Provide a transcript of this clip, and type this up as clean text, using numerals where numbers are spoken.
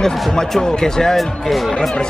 Macho que sea el que represente.